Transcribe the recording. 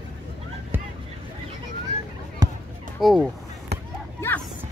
Oh. Yes.